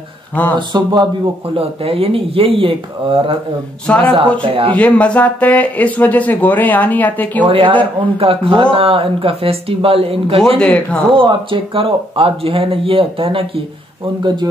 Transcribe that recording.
हाँ। सुबह भी वो खुला होता है, यानी यही एक सारा कुछ ये मजा आता है। इस वजह से गोरे यहाँ नहीं आते कि और यार उनका खाना, उनका फेस्टिवल, इनका वो देख, हाँ। वो आप चेक करो, आप जो है ना ये होता है ना कि उनका जो।